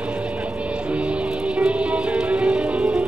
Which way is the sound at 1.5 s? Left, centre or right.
Centre.